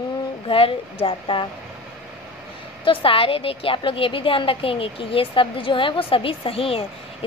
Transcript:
घर जाता। तो सारे देखिए आप लोग ये भी ध्यान रखेंगे कि ये शब्द जो हैं वो सभी सही हैं।